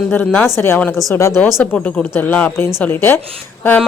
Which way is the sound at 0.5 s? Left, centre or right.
Left.